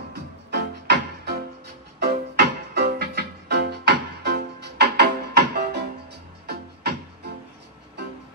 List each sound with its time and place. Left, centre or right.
0.1 s music: right